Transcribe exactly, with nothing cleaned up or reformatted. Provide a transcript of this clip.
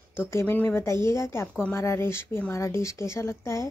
तो कमेंट में बताइएगा कि आपको हमारा रेसिपी, हमारा डिश कैसा लगता है।